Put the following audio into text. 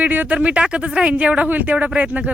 Video तर मी टाकतच राहीन, जेवढा होईल तेवढा प्रयत्न.